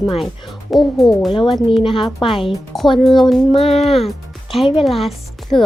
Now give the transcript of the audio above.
หม่ โอ้โห แล้ววันนี้นะคะไปคนล้นมาก ใช้เวลาเกือบ